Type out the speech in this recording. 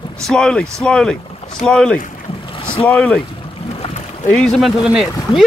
Slowly, slowly, slowly, slowly. Ease him into the net.